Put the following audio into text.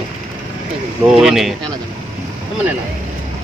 Loh ini. Enak, temen enak.